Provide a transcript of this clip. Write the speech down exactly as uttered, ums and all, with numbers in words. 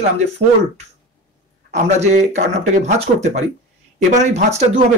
যে ফোল্ড, আমরা যে কার্নপটাকে ভাঁজ করতে পারি। এবার আমি ভাঁজটা দুভাবে।